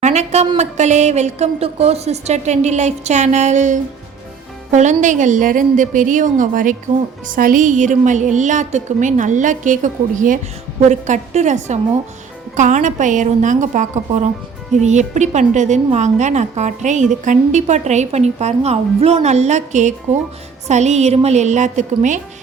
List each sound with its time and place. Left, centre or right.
0.0 s a woman's voice: right